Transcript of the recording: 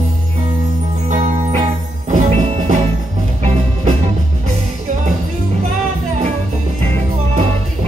Wake up to find out that you are the